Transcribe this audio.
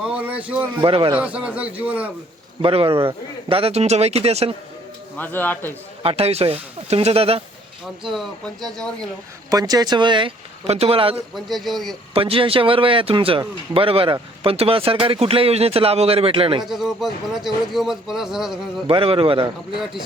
नाही शिवर. बरं बरं. सगळं जग जीवन आहे आपलं. बरं बरं बरं दादा, तुमचं वय किती असेल? माझं 28. 28 वय. तुमचं दादा? आमचं 45च्या वर गेलो. 45 वय आहे, पण तुम्हाला 45च्या वर गेलो. 45च्या वर वय आहे तुमचं. बरं बरं पण तुम्हाला सरकारी कुठल्याही योजनेचा लाभ वगैरे भेटला नाही? पन्नासच्या जवळपास, 50च्या वर गेलो, मग 50,000. बरं बरं बरं आपली काय.